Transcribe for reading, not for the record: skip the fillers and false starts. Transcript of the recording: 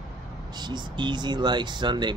She's easy like Sunday.